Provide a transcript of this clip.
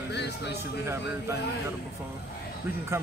Just make sure we have everything together before we can come.